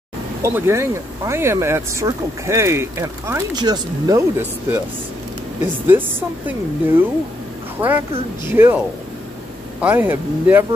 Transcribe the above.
Well, my gang, I am at Circle K, and I just noticed this. Is this something new? Cracker Jill. I have never